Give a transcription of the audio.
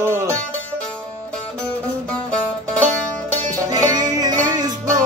Στις